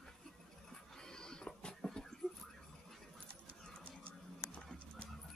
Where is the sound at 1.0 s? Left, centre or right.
Centre.